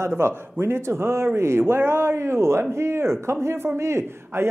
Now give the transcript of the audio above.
Fala: "We need to hurry, where are you? I'm here, come here for me." Aí.